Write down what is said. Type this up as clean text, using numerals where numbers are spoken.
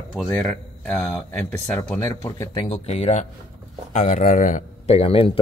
Poder empezar a poner, porque tengo que ir a agarrar pegamento.